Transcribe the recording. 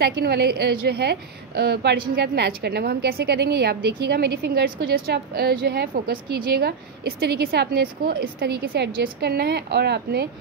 Second वाले जो है पार्टीशन के साथ मैच करना है। वो हम कैसे करेंगे ये आप देखिएगा। मेरी फिंगर्स को जस्ट आप जो है फोकस कीजिएगा। इस तरीके से आपने इसको इस तरीके से एडजस्ट करना है और आपने।